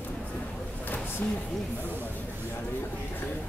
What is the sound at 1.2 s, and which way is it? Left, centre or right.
Speech, left.